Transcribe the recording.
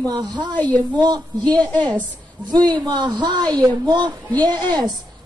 Вимагаємо ЄС! Вимагаємо ЄС!